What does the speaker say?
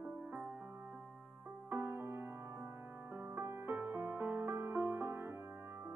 (no speech)